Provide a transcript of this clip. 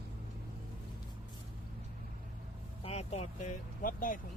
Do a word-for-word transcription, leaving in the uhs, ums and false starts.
ปลาตอดแต่วัดได้ถุง